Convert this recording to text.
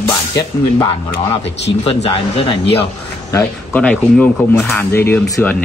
Bản chất nguyên bản của nó là phải 9 phân dài rất là nhiều. Đấy, con này khung nhôm không muốn hàn dây điêm sườn.